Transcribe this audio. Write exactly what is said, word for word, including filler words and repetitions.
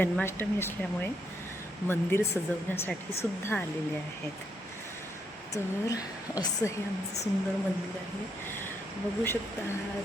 जन्माष्टमी असल्यामुळे मंदिर सजवण्यासाठी सुद्धा आलेले आहेत. तर असं हे आमचं सुंदर मंदिर आहे, बघू शकता आहात.